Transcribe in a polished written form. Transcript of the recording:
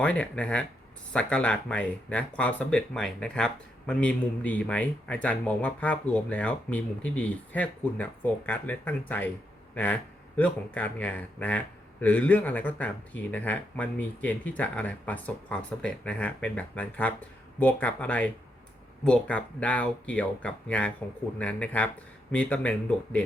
อยเนี่ยนะฮะศักราชใหม่นะความสำเร็จใหม่นะครับมันมีมุมดีไหมอาจารย์มองว่าภาพรวมแล้วมีมุมที่ดีแค่คุณนะโฟกัสและตั้งใจนะเรื่องของการงานนะฮะหรือเรื่องอะไรก็ตามทีนะฮะมันมีเกณฑ์ที่จะอะไรประสบความสำเร็จนะฮะเป็นแบบนั้นครับบวกกับอะไร บวกกับดาวเกี่ยวกับงานของคุณนั้นนะครับมีตำแหน่งโดดเด่น